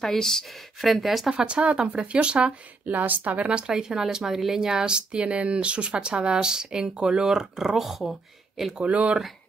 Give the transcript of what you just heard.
Estáis frente a esta fachada tan preciosa. Las tabernas tradicionales madrileñas tienen sus fachadas en color rojo, el color